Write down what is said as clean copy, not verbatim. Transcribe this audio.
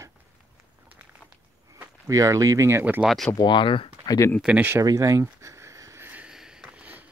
We are leaving it with lots of water. I didn't finish everything.